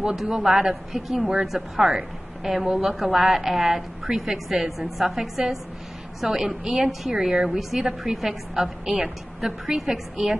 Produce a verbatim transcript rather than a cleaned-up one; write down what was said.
We'll do a lot of picking words apart, and we'll look a lot at prefixes and suffixes. So in anterior, we see the prefix of anti. The prefix anti.